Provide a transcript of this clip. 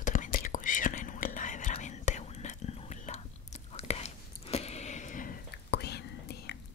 Assolutamente il cuscino non è nulla, è veramente un nulla, ok? Quindi.